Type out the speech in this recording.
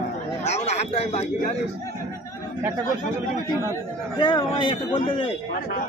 এখন half time বাকি জানিস। একটা গোল। একটা গোল দে।